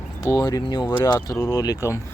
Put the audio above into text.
По ремню, варіатору, роликам.